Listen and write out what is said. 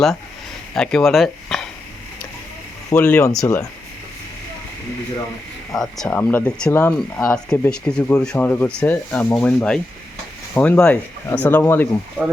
একেবারে পল্লী অঞ্চলে। আচ্ছা, আমরা দেখছিলাম আজকে বেশ কিছু গরু সংগ্রহ করছে মোমিন ভাই। মোমিন ভাই, আসসালামু আলাইকুম।